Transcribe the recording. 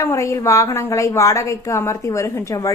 முறையில் வாகனங்களை வாடகைக்கு அமர்த்தி வருகின்ற.